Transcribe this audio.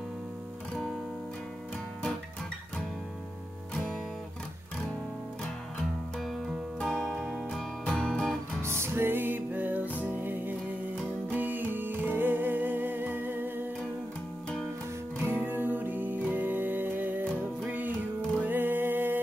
Sleigh bells in the air, beauty everywhere.